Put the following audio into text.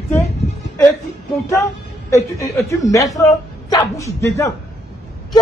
Et pourtant, et tu mets ta bouche dedans.